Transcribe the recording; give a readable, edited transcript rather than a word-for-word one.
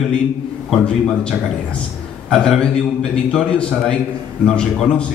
Violín con ritmo de chacareras. A través de un petitorio, SADAIC nos reconoce.